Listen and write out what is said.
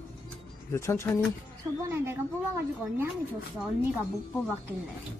이제 천천히. 저번에 내가 뽑아가지고 언니 한 개 줬어. 언니가 못 뽑았길래.